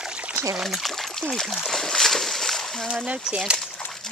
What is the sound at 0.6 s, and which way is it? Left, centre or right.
Speech, centre.